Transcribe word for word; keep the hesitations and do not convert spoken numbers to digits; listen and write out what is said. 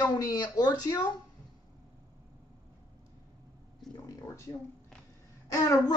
Joni Ortio. Joni Ortio. And a